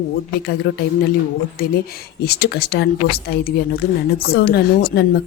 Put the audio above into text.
ಓದಬೇಕಾಗಿರೋ ಟೈಮ್ನಲ್ಲಿ ಓದ್ದೇನೆ ಎಷ್ಟು ಕಷ್ಟ ಅನುಭವಿಸ್ತಾ ಇದ್ವಿ ಅನ್ನೋದು ನನಗೆ. ಸೊ ನಾನು ನನ್ನ.